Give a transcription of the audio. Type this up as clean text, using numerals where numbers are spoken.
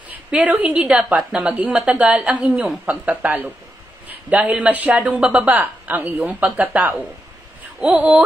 Pero hindi dapat na maging matagal ang inyong pagtatalo dahil masyadong bababa ang iyong pagkatao. Oo,